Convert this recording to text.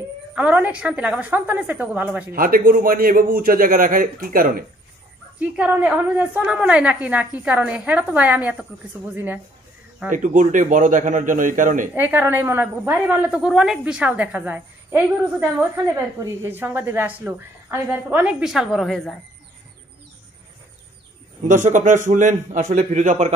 আমার অনেক শান্তি লাগে, আমার সন্তানের চাইতে ওকে ভালোবাসি। হাটে গরু বানিয়ে এভাবে উঁচা জায়গা রাখা কি কারণে? কি কারণে অনুযায়ী সোনা মনে হয় নাকি না কি কারণে সেটা তো ভাই আমি এত কিছু বুঝি না। একটু গরুটাকে বড় দেখানোর জন্য এই কারণে, এই কারণেই মনে হয়। বাইরে বানলে তো গরু অনেক বিশাল দেখা যায়। এই গরু যদি আমি ওইখানে বের করি, এই সাংবাদিকরা আসলো আমি বের করি, অনেক বিশাল বড় হয়ে যায়। দর্শক আপনারা শুনলেন আসলে ফিরোজা আপার।